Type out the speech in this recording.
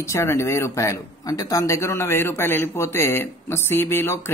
ఇచ్చాడండి 1000 రూపాయలు. అంటే తన దగ్గర ఉన్న 1000 రూపాయలు వెళ్ళిపోతే సిబిలో.